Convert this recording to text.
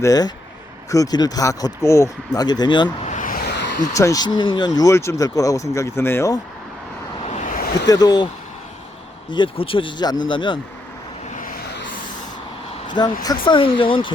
그 길을 다 걷고 나게 되면 2016년 6월쯤 될 거라고 생각이 드네요. 그때도 이게 고쳐지지 않는다면 그냥 탁상행정은.